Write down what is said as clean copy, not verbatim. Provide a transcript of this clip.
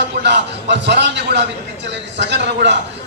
కాకుండా వారి స్వరాన్ని కూడా వినిపించలేని సంఘటన కూడా.